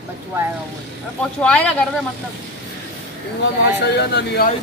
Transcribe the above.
बचवाएगा वो। अरे पहुंचवाएगा घर में मतलब। माशाल्लाह नहीं आई।